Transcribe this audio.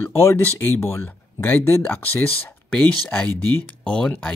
Or disable guided access Face ID on.